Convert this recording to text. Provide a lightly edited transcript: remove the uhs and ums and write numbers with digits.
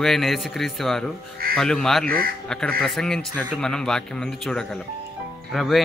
అయిన యేసుక్రీస్తు వారు పలుమార్లు అక్కడ ప్రసంగించినట్టు మనం వాక్యం ముందు చూడగలం. ప్రభు.